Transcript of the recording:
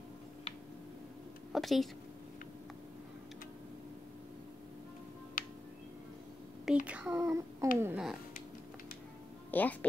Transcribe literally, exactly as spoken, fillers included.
Whoopsies. Become owner. Yes.